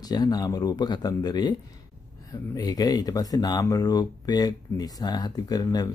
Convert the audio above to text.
නාම රූප කතන්දරේ. ඒක ඊට පස්සේ නාම රූපය නිසා ඇති කරන.